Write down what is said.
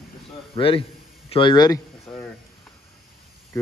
Yes, sir. Ready? Trey, ready? Yes, sir.